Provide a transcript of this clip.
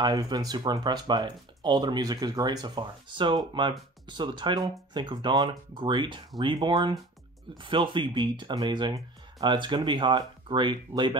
I've been super impressed by it. All their music is great so far. So the title, Think of Dawn, great. Reborn, filthy beat, amazing. It's Gonna Be Hot, great. Lay